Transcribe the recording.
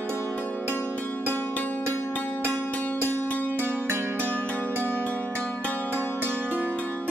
(no speech)